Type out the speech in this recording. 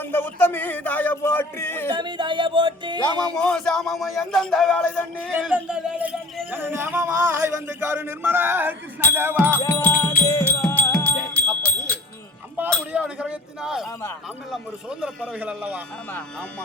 அந்த உத்தமி தாய போற்றி. உத்தமி தாய போற்றி. யாமமோ சாமமோ எந்தெந்த வேலை தண்ணி எந்தெந்த வேலை தண்ணில் நேமமாய் வந்து கரு நிர்மல கிருஷ்ண தேவா. தேவா தேவா. அப்படி அம்பாளுடைய அனுகிரகத்தினால் ஆமா. நாம் எல்லாம் ஒரு சுதந்திர பறவைகள் அல்லவா? ஆமா. ஆமா.